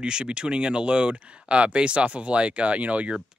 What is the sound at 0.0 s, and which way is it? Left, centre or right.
Speech, right.